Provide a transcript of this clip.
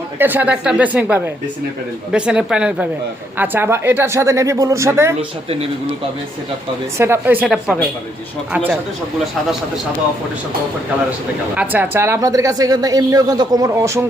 এর সাথে একটা বেসিং পাবে। বেসিনের প্যানেল পাবে। বেসিনের প্যানেল পাবে। পাবে। আচ্ছা, আবার এটার সাথে নেভি ব্লুর সাথে? ব্লুর সাথে নেভি ব্লু পাবে, সেটআপ পাবে। সেটআপ, এই সেটআপ পাবে। পাবে, জি। সবগুলোর সাথে সবগুলো, সাদার সাথে সাদা, অফ হোয়াইটের সাথে অফ হোয়াইট, কালারের সাথে কালার। আচ্ছা, আর আপনাদের কাছে কিন্তু এমনিও কিন্তু কোমর অসংখ্য।